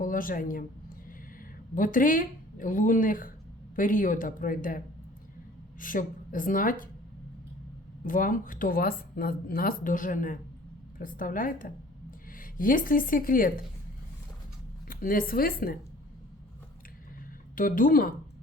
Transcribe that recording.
Положенням. Бо три лунних періода пройде, щоб знати вам, хто нас дожене. Представляєте? Якщо секрет не свисне, то дума.